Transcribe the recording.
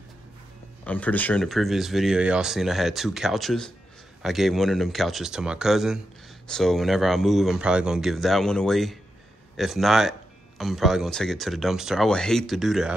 I'm pretty sure in the previous video, y'all seen I had two couches. I gave one of them couches to my cousin. So whenever I move, I'm probably gonna give that one away. If not, I'm probably gonna take it to the dumpster. I would hate to do that.